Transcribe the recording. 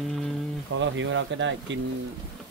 พอเขาหิวเราก็ได้กิน